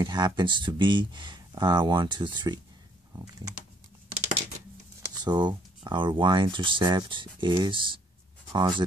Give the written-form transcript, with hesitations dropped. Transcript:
Happens to be 1, 2, 3. Okay. So our y-intercept is positive.